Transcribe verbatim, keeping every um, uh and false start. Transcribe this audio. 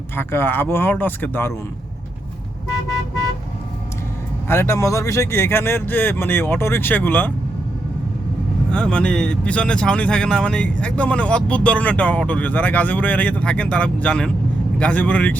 ফাঁকা, আবহাওয়াটা আজকে দারুণ। আর একটা মজার বিষয় কি, এখানের যে মানে অটো রিক্সাগুলা, হ্যাঁ, মানে পিছনে ছাউনি থাকে না, মানে একদম মানে অদ্ভুত ধরনের একটা অটো রিক্সা। যারা গাজীপুরের এরিয়াতে থাকেন তারা জানেন গাজীপুরের রিক্সা।